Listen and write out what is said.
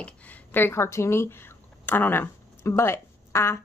Very cartoony. I don't know. But I